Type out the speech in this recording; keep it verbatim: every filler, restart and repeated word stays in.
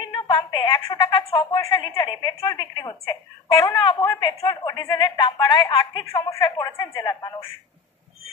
বিভিন্ন পাম্পে একশো টাকা ছ পয়সা লিটারে পেট্রোল বিক্রি হচ্ছে। করোনা আবহে পেট্রোল ও ডিজেলের দাম বাড়ায় আর্থিক সমস্যায় পড়েছেন জেলার মানুষ।